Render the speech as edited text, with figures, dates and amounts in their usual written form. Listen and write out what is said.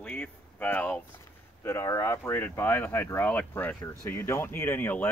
Relief valves that are operated by the hydraulic pressure, so you don't need any